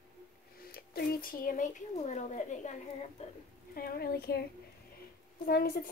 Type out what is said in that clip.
3T, it might be a little bit big on her, but I don't really care. As long as it's